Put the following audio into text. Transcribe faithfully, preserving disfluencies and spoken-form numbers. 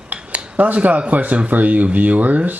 I also got a question for you viewers.